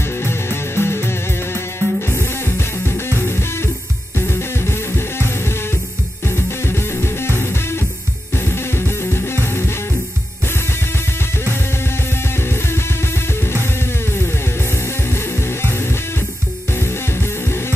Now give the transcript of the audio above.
(no speech)